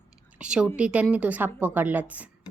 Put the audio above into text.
शेवटी त्यांनी तो साप पकडलाच.